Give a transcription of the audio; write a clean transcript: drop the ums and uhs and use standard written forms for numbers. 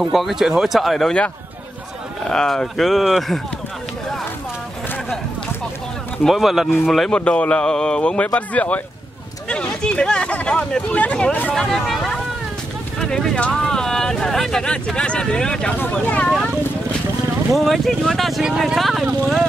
Không có cái chuyện hỗ trợ này đâu nhá. Cứ mỗi một lần lấy một đồ là uống mấy bát rượu ấy.